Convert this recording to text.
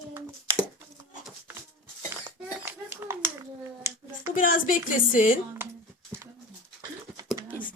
Bu biraz beklesin.